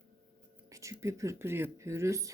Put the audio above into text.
Küçük bir pırpır yapıyoruz.